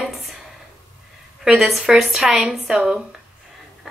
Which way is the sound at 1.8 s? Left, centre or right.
Centre.